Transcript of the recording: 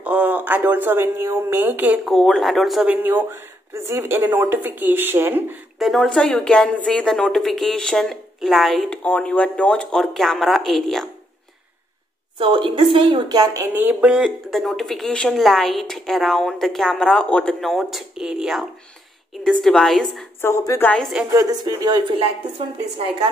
and also when you make a call, and also when you receive any notification, then also you can see the notification light on your notch or camera area. So in this way you can enable the notification light around the camera or the notch area in this device. So hope you guys enjoy this video. If you like this one, please like and